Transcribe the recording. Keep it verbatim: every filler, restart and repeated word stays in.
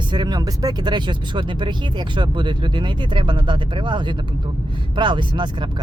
Ремнем безпеки. До речі, ось пішохідний перехід. Якщо буде людина йти, треба надати перевагу згідно пункту правил вісімнадцять.